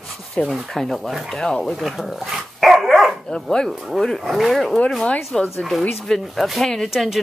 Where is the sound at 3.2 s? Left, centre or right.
Centre.